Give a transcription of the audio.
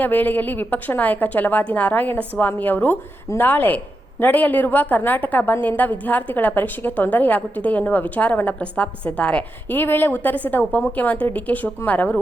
ವೇಳೆಯಲ್ಲಿ ವಿಪಕ್ಷ ನಾಯಕ ಛಲವಾದಿ ನಾರಾಯಣಸ್ವಾಮಿ ಅವರು ನಾಳೆ ನಡೆಯಲಿರುವ ಕರ್ನಾಟಕ ಬಂದ್ನಿಂದ ವಿದ್ಯಾರ್ಥಿಗಳ ಪರೀಕ್ಷೆಗೆ ತೊಂದರೆಯಾಗುತ್ತಿದೆ ಎನ್ನುವ ವಿಚಾರವನ್ನು ಪ್ರಸ್ತಾಪಿಸಿದ್ದಾರೆ. ಈ ವೇಳೆ ಉತ್ತರಿಸಿದ ಉಪಮುಖ್ಯಮಂತ್ರಿ ಡಿಕೆ ಶಿವಕುಮಾರ್ ಅವರು.